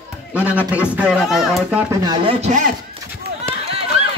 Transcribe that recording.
Inangat ni Esguerra kay Orca, pinali, check!